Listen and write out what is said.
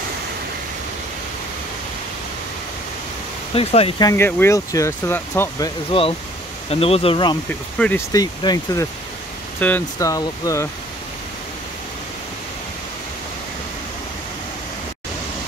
Looks like you can get wheelchairs to that top bit as well. And there was a ramp, it was pretty steep down to the turnstile up there.